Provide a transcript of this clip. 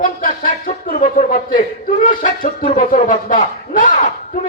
50, 60, 70 বছর বাঁচছে, তুমিও 60, 70 বছর বাঁচবা না। তুমি।